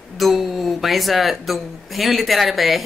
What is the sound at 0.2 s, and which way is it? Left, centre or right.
A woman's voice, centre.